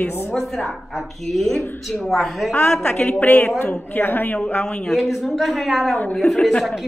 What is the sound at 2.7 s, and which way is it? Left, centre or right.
A woman's voice, centre.